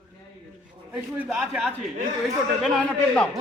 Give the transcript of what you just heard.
এই সুবিধা আছে আছে, এই তো টেপ না, টেপ দাও।